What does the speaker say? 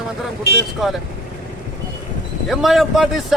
అందరం గుర్తు తెచ్చుకోవాలి. MIM party.